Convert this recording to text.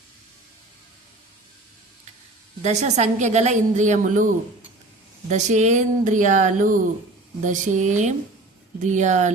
దశ సంఖ్య గల ఇంద్రియములు దశేంద్రియాలు. దశేంద్రియాలు.